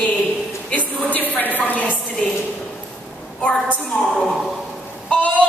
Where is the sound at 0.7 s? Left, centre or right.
Left.